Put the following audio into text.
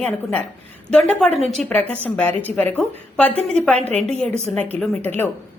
అనుకున్నారు. దొండపాడు నుంచి ప్రకాశం బ్యారేజీ వరకు 18.270 కిలోమీటర్లు.